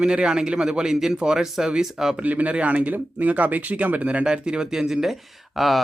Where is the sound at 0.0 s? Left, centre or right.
Centre.